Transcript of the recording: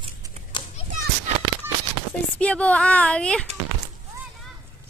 फिर भी अब वहाँ आ गए।